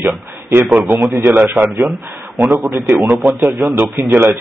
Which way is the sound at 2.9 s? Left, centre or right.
Right.